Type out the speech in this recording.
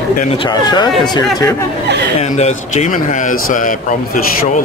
And Natasha is here too. And Jaimen has problems with his shoulder.